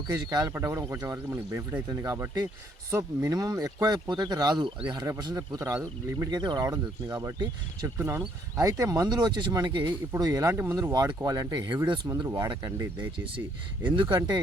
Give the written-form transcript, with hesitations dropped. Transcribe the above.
KG కాయలు పడ్డా కూడా కొంచెం వరకు మనకి బెనిఫిట్ అవుతుంది కాబట్టి. సో మినిమం ఎక్కువ పూత అయితే రాదు, అది 100% పూత రాదు, లిమిట్కి అయితే రావడం జరుగుతుంది కాబట్టి చెప్తున్నాను. అయితే మందులు వచ్చేసి మనకి ఇప్పుడు ఎలాంటి మందులు వాడుకోవాలి అంటే హెవీ డోస్ మందులు వాడకండి దయచేసి. ఎందుకంటే